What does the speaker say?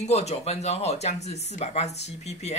经过9分钟后降至487 ppm。